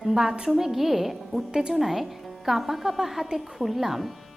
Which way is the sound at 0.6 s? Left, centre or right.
Centre.